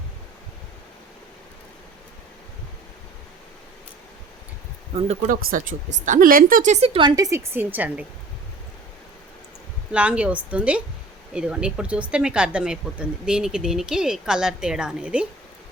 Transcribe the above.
రెండు కూడా ఒకసారి చూపిస్తాను. లెంత్ వచ్చేసి 26 ఇంచ్ అండి, లాంగే వస్తుంది. ఇదిగోండి, ఇప్పుడు చూస్తే మీకు అర్థమైపోతుంది దీనికి దీనికి కలర్ తేడా అనేది.